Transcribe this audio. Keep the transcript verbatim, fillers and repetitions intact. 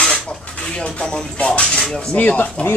مية وثمنطعش، مية وسبعطعش.